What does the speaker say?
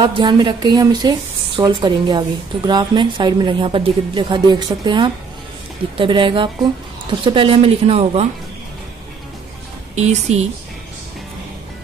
आप ध्यान में रख के ही हम इसे सॉल्व करेंगे आगे। तो ग्राफ में साइड में यहाँ पर देख सकते हैं आप, दिखता भी रहेगा आपको। सबसे पहले हमें लिखना होगा EC।